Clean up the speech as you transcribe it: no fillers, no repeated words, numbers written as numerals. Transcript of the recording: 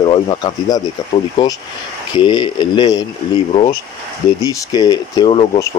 Pero hay una cantidad de católicos que leen libros de disque teólogos.